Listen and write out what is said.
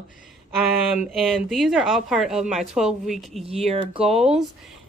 And these are all part of my 12-week year goals.